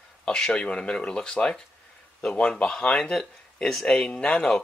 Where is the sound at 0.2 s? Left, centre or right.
Centre.